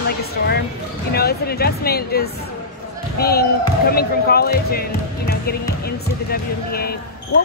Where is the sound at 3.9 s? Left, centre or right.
Left.